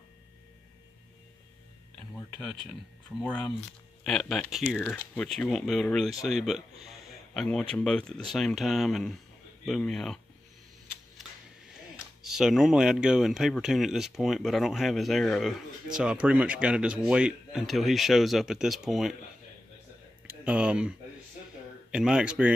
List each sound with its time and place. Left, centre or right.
3.1 s speech: centre
12.2 s speech: centre
20.2 s speech: centre
21.9 s speech: centre